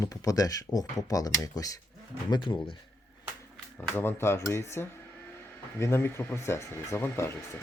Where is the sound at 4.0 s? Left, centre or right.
Left.